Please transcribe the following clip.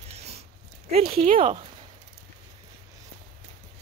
Good heel.